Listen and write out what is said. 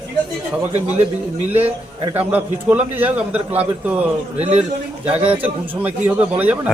সবাইকে মিলে মিলে একটা আমরা ফিট করলাম যে যাই হোক, আমাদের ক্লাবের তো রেলের জায়গা আছে, কোন সময় কী হবে বলা যাবে না।